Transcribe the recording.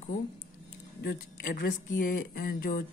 को जो एड्रेस किए जो।